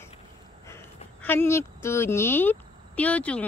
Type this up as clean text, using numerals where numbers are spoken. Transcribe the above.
한 입, 두 입 띄워준.